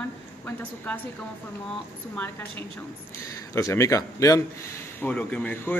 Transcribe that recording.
Cuenta su caso y cómo formó su marca Shane Jones. Gracias, Mica. León. Bueno, lo que me dejó.